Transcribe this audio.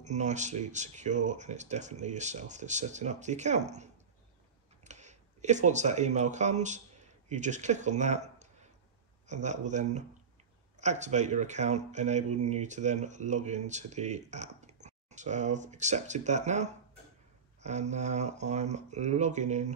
nicely secure, and it's definitely yourself that's setting up the account. If once that email comes, you just click on that, and that will then activate your account, enabling you to then log into the app. So I've accepted that now, and now I'm logging in.